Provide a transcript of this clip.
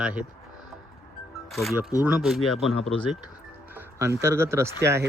आहेत. बघूया, पूर्ण बघूया आपण हा प्रोजेक्ट. अंतर्गत रस्ते आहेत.